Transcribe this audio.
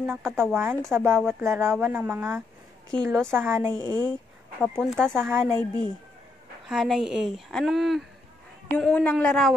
Ng katawan sa bawat larawan ng mga kilos sa hanay A papunta sa hanay B. Hanay A. Anong yung unang larawan?